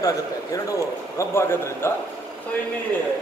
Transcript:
ಆಗುತ್ತೆ, ಎರಡು ರಬ್ ಆಗೋದ್ರಿಂದ. ಸೊ ಇಲ್ಲಿ.